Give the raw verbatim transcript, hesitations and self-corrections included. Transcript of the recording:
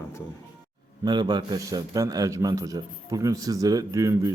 Merhaba arkadaşlar, ben Ercüment Hoca. Bugün sizlere düğün büyüsü